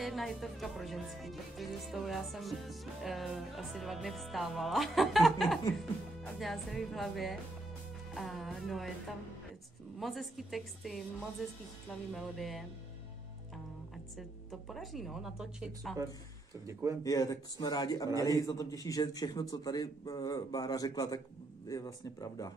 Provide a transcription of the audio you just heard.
Jedna hitovka pro ženský, protože s tou já jsem asi 2 dny vstávala a měla jsem ji v hlavě. A no, je tam moc hezký texty, moc hezký chytlavý melodie. A ať se to podaří, no, natočit. Tak super, tak děkujem. Je, tak to jsme rádi a mě nejvíc na tom těší, že všechno, co tady Bára řekla, tak je vlastně pravda.